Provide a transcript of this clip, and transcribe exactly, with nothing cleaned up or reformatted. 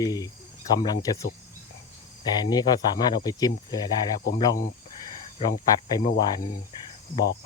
กำลังจะสุก แต่อันนี้ก็สามารถเอาไปจิ้มเกลือได้แล้ว ผมลอง ลองตัดไปเมื่อวานบอก